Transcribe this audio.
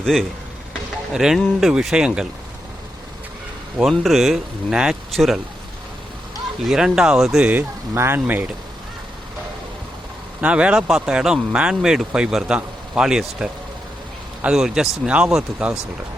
ரெண்டு விஷயங்கள். ஒன்று நேச்சுரல், இரண்டாவது மேன்மேடு. நான் வேலை பார்த்த இடம் மேன்மேடு ஃபைபர் தான், பாலியஸ்டர். அது ஒரு ஜஸ்ட் ஞாபகத்துக்காக சொல்கிறேன்.